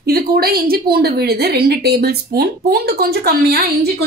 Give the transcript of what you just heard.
இது கூட இஞ்சி பூண்டு விழுது 2 டேபிள் ஸ்பூன். பூண்டு கொஞ்சம் கம்மியா இஞ்சி.